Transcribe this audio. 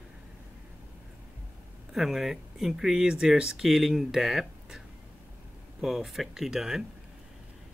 I'm going to increase their scaling depth. Perfectly done.